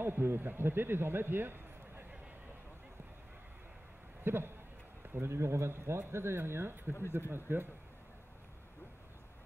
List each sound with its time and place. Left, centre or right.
0.0 s a man's voice: right
4.2 s speech: right